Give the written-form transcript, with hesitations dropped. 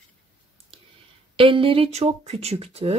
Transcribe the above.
Elleri çok küçüktü.